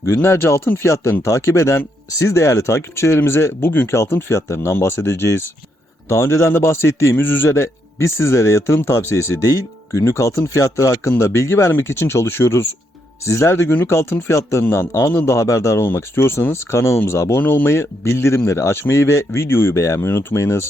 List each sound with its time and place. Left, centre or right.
0.1 s speech: left
3.9 s speech: left
15.8 s speech: left
17.4 s speech: left
17.7 s speech: left
19.7 s speech: left